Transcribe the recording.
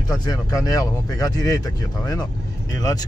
Tá dizendo Canela, vamos pegar a direita aqui, tá vendo? E lá de